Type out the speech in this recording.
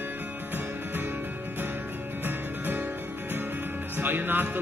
Saw you not the